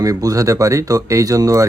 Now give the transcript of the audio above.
আমি বুঝাতে পারি। তো এই জন্য আর।